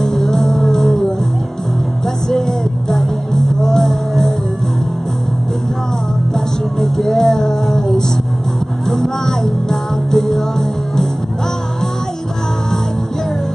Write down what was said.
You. Pass it back and forth in a passionate kiss. From my mouth to yours. I like you.